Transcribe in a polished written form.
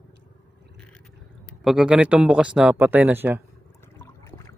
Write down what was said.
Pagka ganitong bukas na, patay na siya.